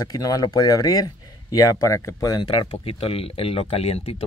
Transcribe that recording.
Aquí nomás lo puede abrir ya para que pueda entrar poquito lo calientito.